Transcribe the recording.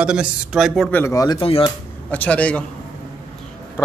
है, मैं ट्राईपोड पे लगा लेता हूँ यार, अच्छा रहेगा।